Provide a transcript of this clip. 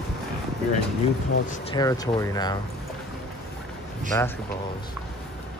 We're in New Paltz territory now. Basketballs.